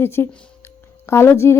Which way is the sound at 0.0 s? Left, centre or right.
Left.